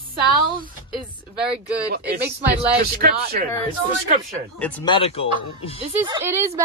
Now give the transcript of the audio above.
Salve is very good. It makes my leg not hurt. It's prescription. It's medical. It is.